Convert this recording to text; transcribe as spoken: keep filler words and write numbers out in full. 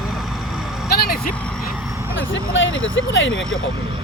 ก็นั่งในสิบ ก็นั่งสิบอะไรนี่ก็สิบอะไรนี่แม่เกี่ยวเขามือนี่